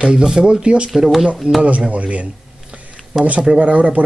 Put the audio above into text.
Que hay 12 voltios, pero bueno, no los vemos bien. Vamos a probar ahora, por